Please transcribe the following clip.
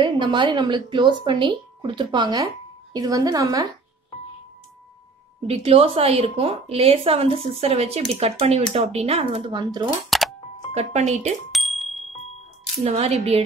இந்த மாதிரி நம்மளுக்கு க்ளோஸ் பண்ணி கொடுத்துருப்பாங்க. இது வந்து நம்ம இப்படி க்ளோஸ் ஆகிருக்கும். லேசாக வந்து சிஸ்ஸரை வச்சு இப்படி கட் பண்ணி விட்டோம் அப்படின்னா அது வந்து வந்துடும். கட் பண்ணிட்டு இந்த மாதிரி இப்படி.